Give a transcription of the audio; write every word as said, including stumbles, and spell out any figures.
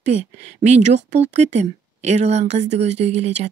Мен жок болуп кетем. Эрлан кызды көздөй келе жатты.